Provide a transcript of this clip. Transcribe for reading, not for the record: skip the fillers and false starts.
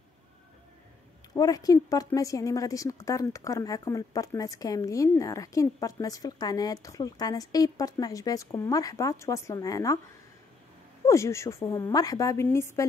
وراه كاين بارتمات، يعني ما غاديش نقدر نذكر معكم البارتمات كاملين، راه كاين بارتمات في القناة. دخلوا القناة، اي بارتما عجباتكم مرحبا تواصلوا معنا وجيو شوفوهم مرحبا. بالنسبة.